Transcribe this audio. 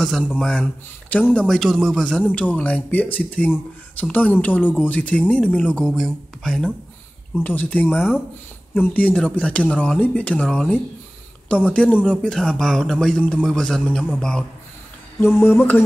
Version ប្រមាណអញ្ចឹងដើម្បីចូលទៅមើល version ខ្ញុំចូលកន្លែងពាក្យ setting សំទោសខ្ញុំចូល logo setting នេះដែលមាន logo វាប្រភេទហ្នឹងខ្ញុំចូល setting មកខ្ញុំទាញទៅរកពាក្យថា general នេះពាក្យ general នេះតមកទៀតខ្ញុំរកពាក្យថា about ដើម្បីខ្ញុំទៅមើល version របស់ខ្ញុំ about ខ្ញុំមើលមកឃើញ។